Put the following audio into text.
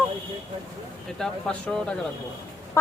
এটা 500 টাকা রাখবো।